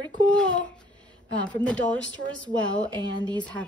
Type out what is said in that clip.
Pretty cool. From the dollar store as well, and these have